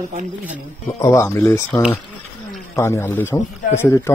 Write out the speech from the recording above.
अब हामीले यसमा पानी हाल्दैछौँ। यसरी।